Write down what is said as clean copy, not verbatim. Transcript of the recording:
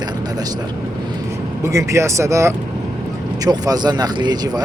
Arkadaşlar. Bugün piyasada çok fazla nakliyeci var.